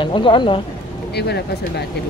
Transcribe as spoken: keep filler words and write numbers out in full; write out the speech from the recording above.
Ang gaan ah. Eh, wala pa sa battery.